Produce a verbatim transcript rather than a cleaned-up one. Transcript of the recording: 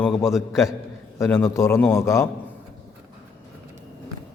നമുക്ക് പതുക്കെ അതിനൊന്ന് തുറന്നു നോക്കാം.